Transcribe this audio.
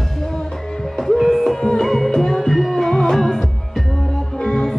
Bagus.